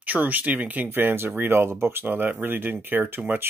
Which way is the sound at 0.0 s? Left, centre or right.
Right.